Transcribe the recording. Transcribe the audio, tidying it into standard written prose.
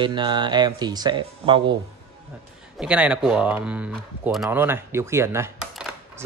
Bên em thì sẽ bao gồm những cái này là của nó luôn này, điều khiển này.